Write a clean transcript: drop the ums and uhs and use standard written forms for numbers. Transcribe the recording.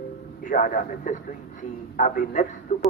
Žádáme cestující, aby nevstupovali.